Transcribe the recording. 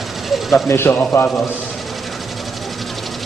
that nature offers us.